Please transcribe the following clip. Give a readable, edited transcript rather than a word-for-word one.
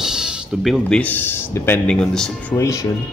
To build this depending on the situation.